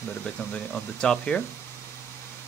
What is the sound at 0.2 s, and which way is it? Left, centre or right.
Speech, centre.